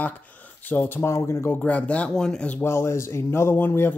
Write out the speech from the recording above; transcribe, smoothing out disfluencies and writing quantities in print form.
So tomorrow we're going to go grab that one, as well as another one we have.